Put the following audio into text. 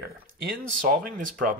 In solving this problem,